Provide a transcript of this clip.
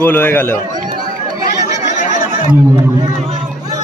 গোল হয়ে গেল।